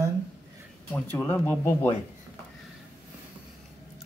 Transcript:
Muncullah BoBoiBoy.